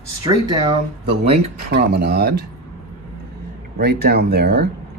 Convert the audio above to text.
Straight down the LINQ Promenade, right down there.